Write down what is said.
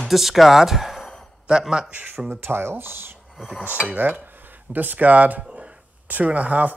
Discard that much from the tails, if you can see that. Discard 2.5